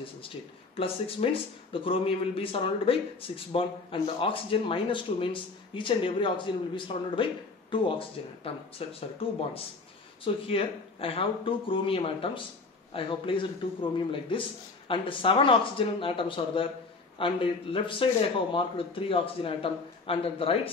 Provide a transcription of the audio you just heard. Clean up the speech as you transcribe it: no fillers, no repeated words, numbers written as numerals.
State. Plus 6 means the chromium will be surrounded by 6 bond, and the oxygen minus 2 means each and every oxygen will be surrounded by 2 oxygen atoms, sorry, 2 bonds. So here I have 2 chromium atoms. I have placed 2 chromium like this, and 7 oxygen atoms are there, and left side I have marked 3 oxygen atom, and at the right